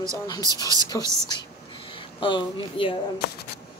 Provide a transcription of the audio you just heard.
On. I'm supposed to go sleep. Yeah, I'm.